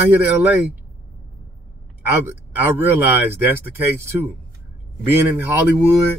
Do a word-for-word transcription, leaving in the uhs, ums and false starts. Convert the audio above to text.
Here to L A, I, I realized that's the case too. Being in Hollywood.